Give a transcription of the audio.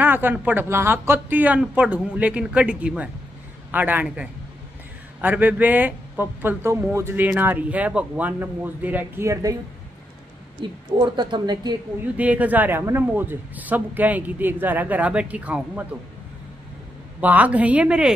अनपढ़ फला, हाँ, कत्ती अनपढ़ हूँ, लेकिन कढ़ गई मैं आड़ै आण के। अरे बेबे, पप्पल तो मौज लेण आ रही है, भगवान ने मौज दे रखी है। अरे और तो थमने के कहूँ, यू देख जा रहा मन्ने मौज, सब कहें कि देख जा रहा, घरां बैठी खाऊं मैं तो। भाग है ये मेरे।